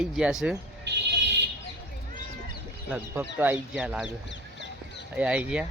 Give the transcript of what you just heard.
આવી ગયા છે લગભગ તો, આવી ગયા લાગે. અહીં આવી ગયા.